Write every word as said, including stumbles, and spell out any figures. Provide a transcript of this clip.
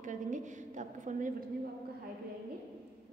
कर देंगे तो आपके फ़ोन में जो बटन है वो आपका हाइड हो जाएंगे।